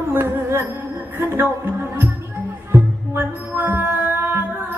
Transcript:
เหมือนขนม หวานหวาน